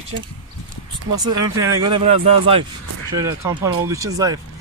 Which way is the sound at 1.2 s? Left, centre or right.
Centre.